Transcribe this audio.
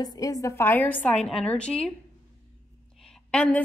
This is the fire sign energy. And this